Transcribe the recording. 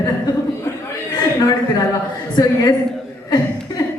ನೋಡಿದ್ದೀರಲ್ವಾ? So S.